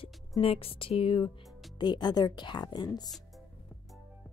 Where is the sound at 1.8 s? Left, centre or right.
Left.